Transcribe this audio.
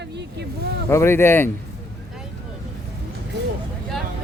Добрий день.